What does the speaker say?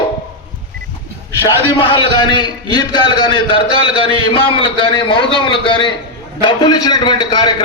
షాదీ మహల్ కానీ, ఈద్గాలు కానీ, దర్గాలు కానీ, ఇమాములకు కానీ, మౌజములకు కానీ డబ్బులు ఇచ్చినటువంటి కార్యక్రమం.